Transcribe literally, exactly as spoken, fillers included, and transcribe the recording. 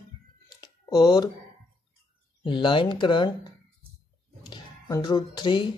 और line current under root three.